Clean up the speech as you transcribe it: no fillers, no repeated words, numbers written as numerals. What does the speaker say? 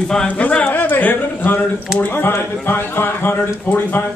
5, you're out. 145 at 5, 545.